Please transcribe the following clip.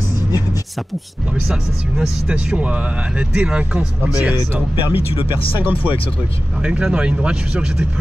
Ça pousse. Non mais ça c'est une incitation à la délinquance routière. Non mais ton permis, tu le perds 50 fois avec ce truc. Rien que là, dans la ligne droite, je suis sûr que j'étais pas